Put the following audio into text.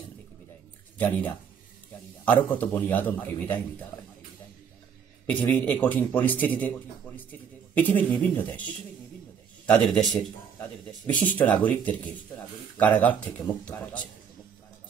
জানি না আরো কত বনি আদমকে বিদায় নিতে হয়। পৃথিবীর এই কঠিন পরিস্থিতিতে পৃথিবীর বিভিন্ন দেশ তাদের দেশের বিশিষ্ট নাগরিকদেরকে কারাগার থেকে মুক্ত করছে।